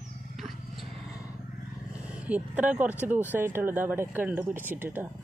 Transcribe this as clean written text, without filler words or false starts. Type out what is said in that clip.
എത്ര കുറച്ച് ദിവസമായിട്ടുള്ളത് അവിടെയൊക്കെ ഉണ്ട് പിടിച്ചിട്ട്.